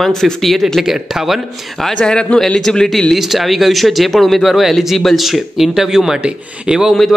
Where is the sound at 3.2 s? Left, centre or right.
Centre.